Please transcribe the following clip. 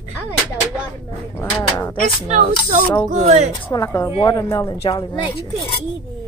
I like that watermelon. Wow, that smells so good. It smells like a watermelon Jolly Rancher. Like you can eat it.